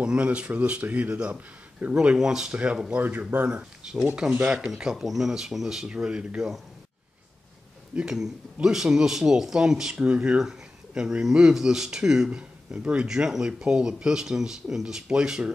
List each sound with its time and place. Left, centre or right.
0.0 s speech: centre
2.0 s speech: centre
7.9 s speech: centre